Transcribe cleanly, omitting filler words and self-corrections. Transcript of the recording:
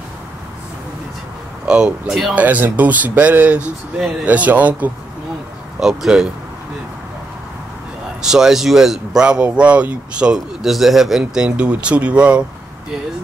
Oh, like as in Boosie Badass? Boosie Badass. That's your uncle? My uncle. Okay. Yeah. So as you as Bravo Raw, so does that have anything to do with Tootie Raw? Yeah, it's